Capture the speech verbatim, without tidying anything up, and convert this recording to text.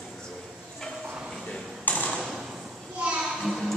Really? Okay.